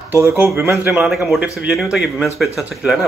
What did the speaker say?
तो देखो, women's day मनाने का मोटिव सिर्फ ये नहीं होता कि वुमेन्स को अच्छा अच्छा खिलाना।